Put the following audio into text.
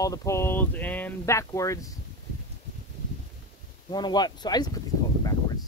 All the poles in backwards. Wanna what? So I just put these poles in backwards.